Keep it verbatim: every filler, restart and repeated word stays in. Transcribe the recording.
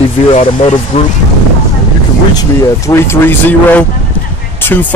Veer Automotive Group. You can reach me at three three zero, two five.